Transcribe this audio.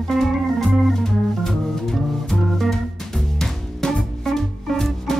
(no speech)